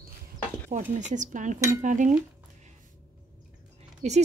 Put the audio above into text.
Pot में से इस प्लांट को निकालेंगे। इसी।